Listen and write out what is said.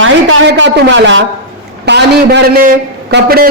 माहीत आहे का तुम्हाला? पाणी भरणे, कपडे.